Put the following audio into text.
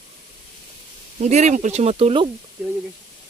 Hindi rin po siya matulog. Tingnan nyo guys.